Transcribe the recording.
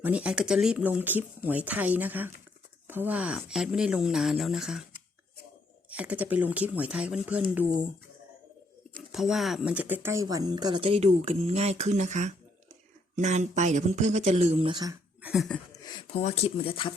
วันนี้แอดก็จะรีบลงคลิปหวยไทยนะคะ เพราะว่าแอดไม่ได้ลงนานแล้วนะคะ แอดก็จะไปลงคลิปหวยไทยให้เพื่อนๆดู เพราะว่ามันจะใกล้ๆวันก็เราจะได้ดูกันง่ายขึ้นนะคะ นานไปเดี๋ยวเพื่อนๆก็จะลืมนะคะ เพราะว่าคลิปมันจะทับ